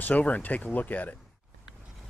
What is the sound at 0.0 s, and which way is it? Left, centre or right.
Speech, left.